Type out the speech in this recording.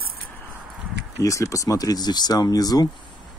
Если посмотреть здесь в самом низу,